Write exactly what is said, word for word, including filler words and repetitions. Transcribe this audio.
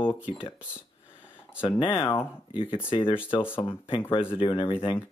Q-tips. So now you can see there's still some pink residue and everything.